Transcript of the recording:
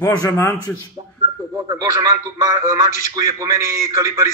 Boža Mančić. Boža Mančić koji je po meni kalibar.